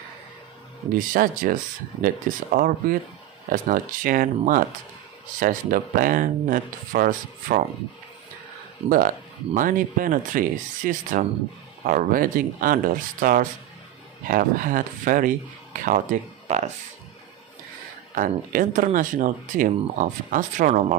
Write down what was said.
This suggests that this orbit has not changed much since the planet first formed. But many planetary systems orbiting other stars have had very chaotic paths. An international team of astronomers